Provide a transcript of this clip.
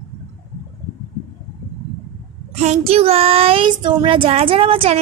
Thank you guys, তোমরা যারা যারা আমার চ্যানেল।